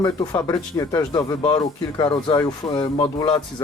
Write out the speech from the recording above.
Mamy tu fabrycznie też do wyboru kilka rodzajów modulacji.